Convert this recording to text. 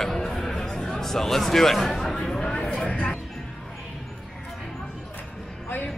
So let's do it.